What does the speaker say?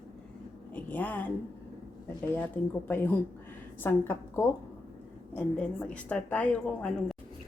Ayan. Gagayatin ko pa yung sangkap ko. And then mag-start tayo kung anong.